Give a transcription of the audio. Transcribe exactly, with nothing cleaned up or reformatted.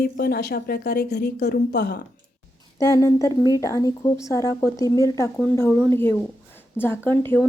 पण अशा प्रकारे घरी करून पहा. त्यानंतर मीठ आणि खूप सारा कोथिंबीर टाकून ढवळून घेऊ. झाकण ठेवून.